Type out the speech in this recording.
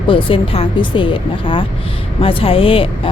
เปิดเส้นทางพิเศษนะคะ มาใช้